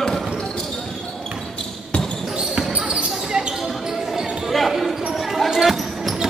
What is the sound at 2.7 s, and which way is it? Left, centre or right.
Basketball bounce, right.